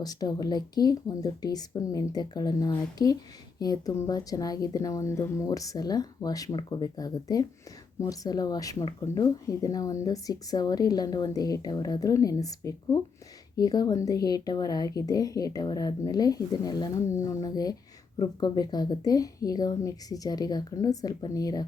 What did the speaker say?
ಅಷ್ಟು ಅವಲಕ್ಕಿ, 1 tea spoon ಮೆಂತ್ಯಕಾಳನ್ನು ಹಾಕಿ ತುಂಬ ಚೆನ್ನಾಗಿ ಇದನ್ನು ಒಂದು 3 ಸಲ ವಾಶ್ ಮಾಡ್ಕೋಬೇಕಾಗುತ್ತೆ. 3 ಸಲ ವಾಶ್ ಮಾಡಿಕೊಂಡು ಇದನ್ನು ಒಂದು 6 ಅವರ್ ಇಲ್ಲಾಂದರೆ ಒಂದು 8 ಅವರ್ ಆದರೂ ನೆನೆಸ್ಬೇಕು. ಈಗ ಒಂದು 8 ಅವರ್ ಆಗಿದೆ. 8 ಅವರ್ ಆದಮೇಲೆ ಇದನ್ನೆಲ್ಲನೂ ನುಣ್ಣಗೆ ರುಬ್ಕೋಬೇಕಾಗುತ್ತೆ. ಈಗ ಮಿಕ್ಸಿ ಜಾರಿಗೆ ಹಾಕ್ಕೊಂಡು ಸ್ವಲ್ಪ ನೀರು.